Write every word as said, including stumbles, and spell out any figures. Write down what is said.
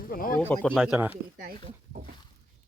โอ้ปรากฏลายจังอะ ดูใจก่อน